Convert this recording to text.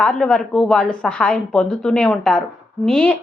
వరకు వాళ్ళు సహాయం పొందుతూనే ఉంటారు. నీ.